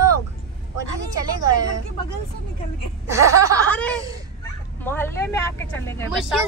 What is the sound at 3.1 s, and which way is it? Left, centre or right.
Speech, centre.